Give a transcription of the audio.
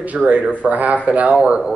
Refrigerator for half an hour.